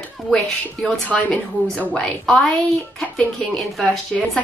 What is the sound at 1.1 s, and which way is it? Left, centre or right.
A woman's voice, centre.